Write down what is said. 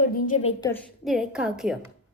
Deyince vektör direkt kalkıyor.